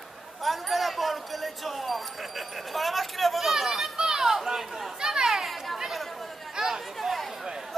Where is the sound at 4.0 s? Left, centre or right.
Centre.